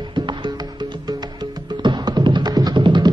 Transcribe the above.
(no speech)